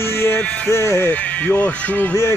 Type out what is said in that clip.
Jer se još uvijek.